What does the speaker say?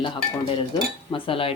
ಎಲ್ಲ ಹಾಕ್ಕೊಂಡಿರೋದು ಮಸಾಲ.